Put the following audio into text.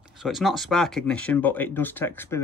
So it's not spark ignition, but it does take spirit.